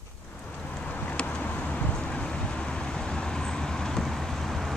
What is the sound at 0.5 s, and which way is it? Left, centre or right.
Vehicle, centre.